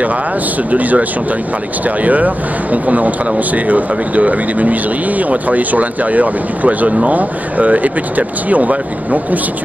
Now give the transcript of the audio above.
Terrasse, de l'isolation thermique par l'extérieur. Donc on est en train d'avancer avec des menuiseries, on va travailler sur l'intérieur avec du cloisonnement, et petit à petit on va effectivement constituer.